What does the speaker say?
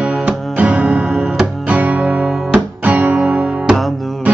I'm the